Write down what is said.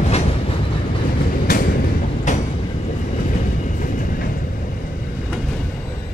(no speech)